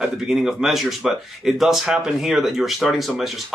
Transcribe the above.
at the beginning of measures, but it does happen here that you're starting some measures.